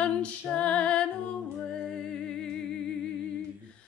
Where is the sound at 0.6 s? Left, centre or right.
Left.